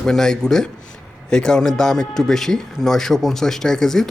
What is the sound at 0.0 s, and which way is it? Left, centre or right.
Speech, centre.